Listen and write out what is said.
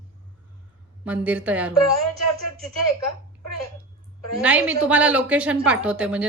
मंदिर तयार होऊन. प्रयाजाचं तिथे आहे का? नाही, मी तुम्हाला लोकेशन पाठवते म्हणजे.